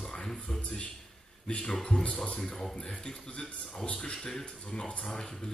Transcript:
1941 nicht nur Kunst aus dem geraubten Häftlingsbesitz ausgestellt, sondern auch zahlreiche